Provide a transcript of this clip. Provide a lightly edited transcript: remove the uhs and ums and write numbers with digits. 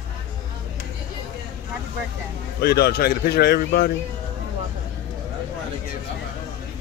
Happy birthday. Oh, your daughter trying to get a picture of everybody?